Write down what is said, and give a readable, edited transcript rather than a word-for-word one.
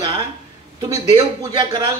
तुम्ही देवपूजा कराल.